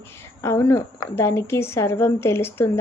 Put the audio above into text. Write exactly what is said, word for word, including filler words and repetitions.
అవును, దానికి సర్వం తెలుస్తుంది.